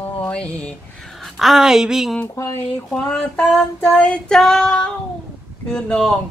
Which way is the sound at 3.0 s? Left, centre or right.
Centre.